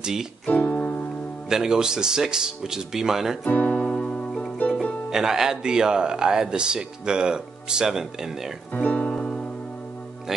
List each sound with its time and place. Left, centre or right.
0.0 s speech: centre
0.5 s music: left
1.5 s speech: centre
3.4 s music: left
5.1 s speech: centre
8.7 s music: left